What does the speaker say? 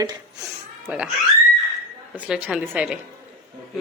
बघा कसलं छान दिसायले.